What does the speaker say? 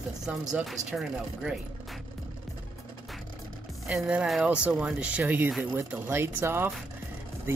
The thumbs up is turning out great. And then I also wanted to show you that with the lights off, the